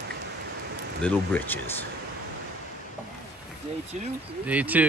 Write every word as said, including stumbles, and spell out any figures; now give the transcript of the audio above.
Little Britches. Day two? Day two.